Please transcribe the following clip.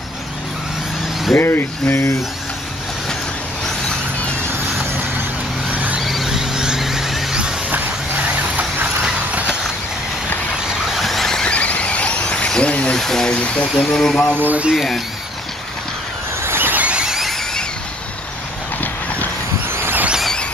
Very smooth. Very nice guys, except a little bobble at the end.